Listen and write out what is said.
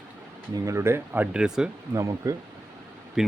നിങ്ങളുടെ അഡ്രസ്സ് നമുക്ക്.